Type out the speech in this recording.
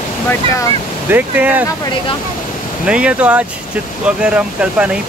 But देखते हैं, पड़ेगा। नहीं है तो आज अगर हम कल्पा नहीं।